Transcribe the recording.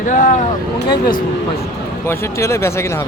এটা উঙ্গাই বেশি। 65 হলে বেচা কিনা হবে।